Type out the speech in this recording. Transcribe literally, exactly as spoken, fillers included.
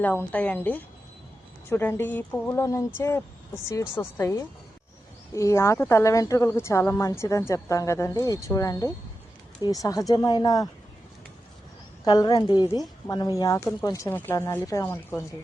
ఇలా ఉంటాయండి. చూడండి, ఈ పువ్వులో నుంచే సీడ్స్ వస్తాయి. ఈ ఆకు తల వెంట్రుకలకు చాలా మంచిదని చెప్తాం కదండి. ఇది చూడండి, ఈ సహజమైన కలర్ అండి ఇది. మనం ఈ ఆకును కొంచెం ఇట్లా నలిపామనుకోండి.